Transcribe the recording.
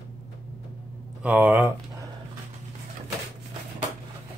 All right.